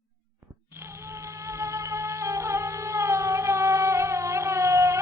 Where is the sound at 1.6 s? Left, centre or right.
Right.